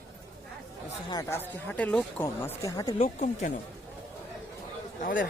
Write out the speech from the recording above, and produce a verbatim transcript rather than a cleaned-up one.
হাট আজকে হাটে লোক কম, আজকে হাটে লোক কম কেন? আমাদের।